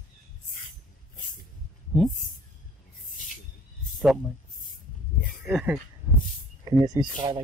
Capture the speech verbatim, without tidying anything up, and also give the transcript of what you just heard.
ជាប់មកគ្នាស៊ីស្រាយ។